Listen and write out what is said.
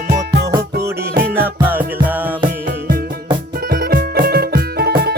মতো করি না পাগলামি।